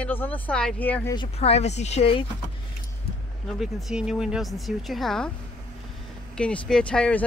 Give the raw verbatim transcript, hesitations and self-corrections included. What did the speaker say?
Handles on the side here. Here's your privacy shade. Nobody can see in your windows and see what you have. Again, your spare tire is